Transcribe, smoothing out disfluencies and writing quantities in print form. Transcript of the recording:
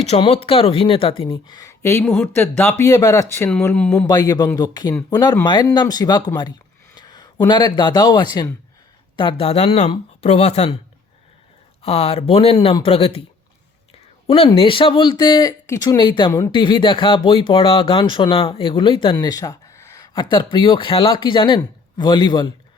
চমৎকার অভিনেতা তিনি। এই মুহূর্তে দাপিয়ে বেড়াচ্ছেন মুম্বাই এবং দক্ষিণ। ওনার মায়ের নাম শিবা কুমারী। ওনার এক দাদাও আছেন, তার দাদার নাম প্রভাথান আর বোনের নাম প্রগতি। ওনার নেশা বলতে কিছু নেই তেমন, টিভি দেখা, বই পড়া, গান শোনা, এগুলোই তার নেশা। আর তার প্রিয় খেলা কি জানেন? ভলিবল।